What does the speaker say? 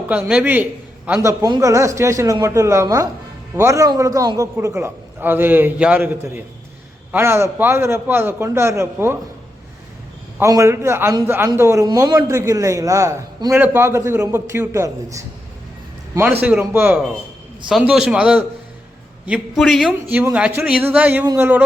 உட்காந்து மேபி அந்த பொங்கலை ஸ்டேஷனுக்கு மட்டும் இல்லாமல் வர்றவங்களுக்கும் அவங்க கொடுக்கலாம், அது யாருக்கு தெரியும். ஆனால் அதை பார்க்குறப்போ, அதை கொண்டாடுறப்போ அவங்கள்ட்ட அந்த அந்த ஒரு மொமெண்ட் இருக்குது இல்லைங்களா, உண்மையிலே பார்க்குறதுக்கு ரொம்ப க்யூட்டாக இருந்துச்சு, மனசுக்கு ரொம்ப சந்தோஷம். அதாவது இப்படியும் இவங்க ஆக்சுவலி இதுதான் இவங்களோட.